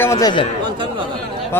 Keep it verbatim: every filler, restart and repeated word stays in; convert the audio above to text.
কেমন চাইছেন?